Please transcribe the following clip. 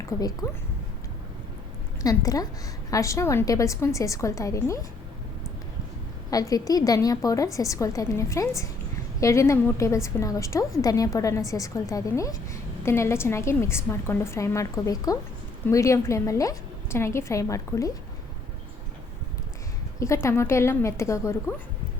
ಮಾಡ್ಕೋಬೇಕು. ನಂತರ ಅರಿಶಿನ 1 ಟೇಬಲ್ ಸ್ಪೂನ್ ಸೇರಿಸ್ಕೊಳ್ತಾ ಇದ್ದೀನಿ. ಅದೇ ರೀತಿ ಧನಿಯಾ ಪೌಡರ್ ಸೇರಿಸ್ಕೊಳ್ತಾ ಇದ್ದೀನಿ ಫ್ರೆಂಡ್ಸ್. 2ರಿಂದ 3 ಟೇಬಲ್ ಸ್ಪೂನ್ ಆಗೋಷ್ಟು ಧನಿಯಾ ಪೌಡರ್ನ ಸೇರಿಸ್ಕೊಳ್ತಾ ಇದ್ದೀನಿ. ಇದನ್ನೆಲ್ಲ ಚೆನ್ನಾಗಿ ಮಿಕ್ಸ್ ಮಾಡಿಕೊಂಡು ಫ್ರೈ ಮಾಡ್ಕೋಬೇಕು. ಮೀಡಿಯಮ್ ಫ್ಲೇಮಲ್ಲೇ ಚೆನ್ನಾಗಿ ಫ್ರೈ ಮಾಡ್ಕೊಳ್ಳಿ. ಈಗ ಟೊಮೊಟೊ ಎಲ್ಲ ಮೆತ್ತಗಾಗೋವರೆಗೂ.